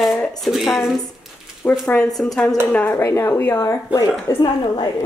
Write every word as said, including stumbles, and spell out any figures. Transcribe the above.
Sometimes we're friends, sometimes we're not. Right now we are. Wait, it's not no lighting.